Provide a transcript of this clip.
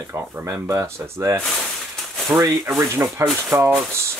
I can't remember, says there. 3 original postcards.